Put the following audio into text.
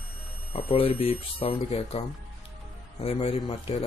അപ്പോൾ ഒരു beep sound കേൾക്കാം. അതേമാതിരി മറ്റേ.